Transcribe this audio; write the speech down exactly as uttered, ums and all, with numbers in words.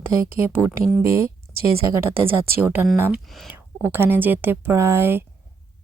থেকে পুটিন বে যে জায়গাটাতে যাচ্ছি ওটার নাম, ওখানে যেতে প্রায়।